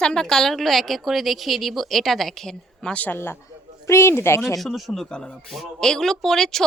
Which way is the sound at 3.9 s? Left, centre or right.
Left.